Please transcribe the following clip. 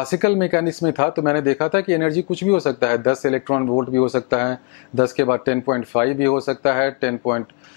Classical mechanics में था तो मैंने देखा था कि एनर्जी कुछ भी हो सकता है, 10 इलेक्ट्रॉन वोल्ट भी हो सकता है, 10 के बाद 10.5 भी हो सकता है, 10.